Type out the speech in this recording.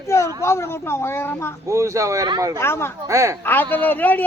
ஒரு கோபுரம் கட்டுவான் உயரமா. புதுசா உயரமா இருக்கும். ஆமா. ஆ. அதுல ரேடியோ.